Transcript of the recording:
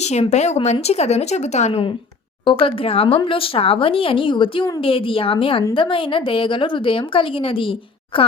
విషయంపై ఒక మంచి కథను చెబుతాను. ఒక గ్రామంలో శ్రావణి అని యువతి ఉండేది. ఆమె అందమైన దయగల హృదయం కలిగినది.